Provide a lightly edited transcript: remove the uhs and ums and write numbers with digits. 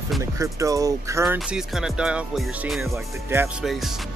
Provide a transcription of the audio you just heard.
And the cryptocurrencies kind of die off. What you're seeing is like the dApp space.